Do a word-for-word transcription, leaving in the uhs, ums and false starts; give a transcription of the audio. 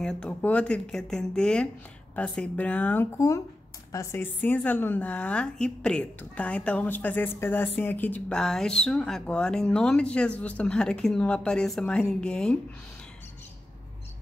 Tocou, teve que atender. Passei branco, passei cinza lunar e preto, tá? Então, vamos fazer esse pedacinho aqui de baixo agora, em nome de Jesus, tomara que não apareça mais ninguém.